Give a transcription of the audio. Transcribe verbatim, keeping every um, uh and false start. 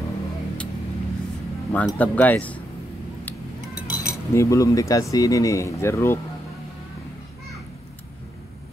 Mantap guys. Ini belum dikasih ini nih, jeruk.